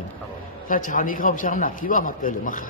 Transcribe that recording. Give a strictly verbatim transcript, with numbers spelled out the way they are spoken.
ครับผม ถ้าเช้านี้เข้าชั่งน้ำหนักคิดว่ามาเกินหรือมาขาด